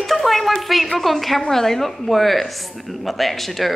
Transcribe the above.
The way my feet look on camera, they look worse than what they actually do.